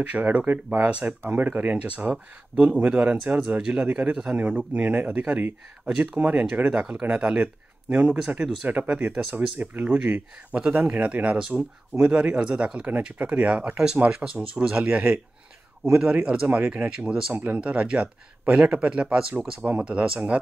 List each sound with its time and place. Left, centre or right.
0.0 s speech: right
6.1 s speech: right
17.3 s speech: right